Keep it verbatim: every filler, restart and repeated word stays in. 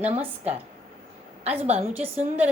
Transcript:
नमस्कार. आज बानूचे सुंदर.